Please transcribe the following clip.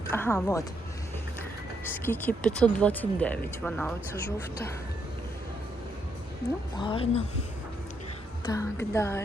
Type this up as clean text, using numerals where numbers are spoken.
Ага, вот. Скільки? 529 вона, оця жовта. Ну, гарно. Так, далі.